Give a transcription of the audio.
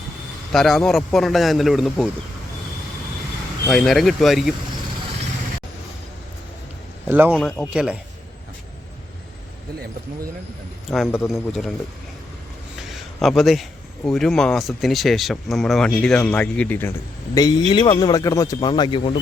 തരാമെന്ന് ഉറപ്പ് പറഞ്ഞിട്ടാണ് ഞാൻ ഇന്നലെ ഇവിടുന്ന് പോയത്. വൈകുന്നേരം കിട്ടുമായിരിക്കും. എല്ലാം ഓണ് ഓക്കെ അല്ലേ? ആ, 8102. അപ്പോൾ അതെ, ഒരു മാസത്തിന് ശേഷം നമ്മുടെ വണ്ടി നന്നാക്കി കിട്ടിയിട്ടുണ്ട്. ഡെയിലി വന്ന് ഇവിടെ കിടന്ന് ഒച്ചപ്പാടുണ്ടാക്കിക്കൊണ്ട്.